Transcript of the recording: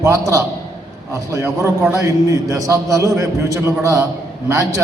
పాత్ర అసలు ఎవరు కూడా ఇన్ని దశాబ్దాలు రేపు ఫ్యూచర్లో కూడా మ్యాచ్.